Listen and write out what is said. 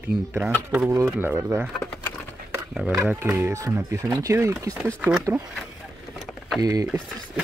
Team Transport, brother. La verdad que es una pieza bien chida. Y aquí está este otro, que este